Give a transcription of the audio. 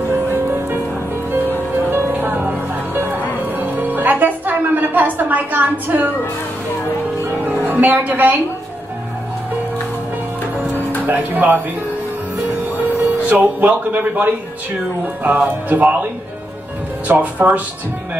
At this time, I'm going to pass the mic on to Mayor Devane. Thank you, Bobby. So welcome everybody to Diwali. It's our first.